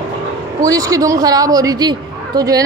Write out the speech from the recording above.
पूरी इसकी दुम ख़राब हो रही थी तो जो है।